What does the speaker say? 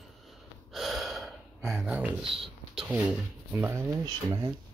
Man, that was total annihilation, man.